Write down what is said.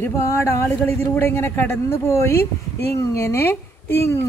ഒരുപാട് ആളുകൾ ഇതിലൂടെ ഇങ്ങനെ കടന്നുപോയി ഇങ്ങനെ.